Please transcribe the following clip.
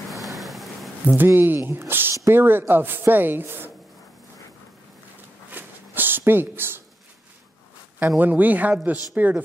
The spirit of faith speaks. And when we have the spirit of